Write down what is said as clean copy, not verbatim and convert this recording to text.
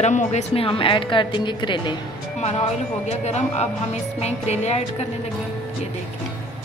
गर्म हो गया, इसमें हम ऐड कर देंगे करेले। हमारा ऑयल हो गया गर्म, अब हम इसमें करेले ऐड करने लगे। ये देखें।